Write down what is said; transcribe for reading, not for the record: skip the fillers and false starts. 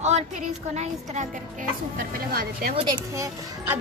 और फिर इसको ना इस तरह करके सूतर पे लगा देते हैं। वो देखें। अब।